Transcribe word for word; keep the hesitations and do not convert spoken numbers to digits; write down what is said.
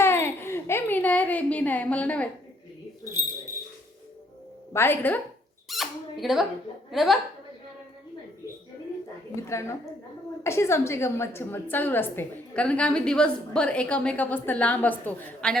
ए, मी नाही रे, मी नाही, मला नाही माहित. बाळ, इकडे बघ, इकडे बघ, इकडे बघ. मित्रांनो, अशीच आमची गंमत शम्मत चालू असते, कारण का आम्ही दिवसभर एकामेकापासून लांब असतो आणि.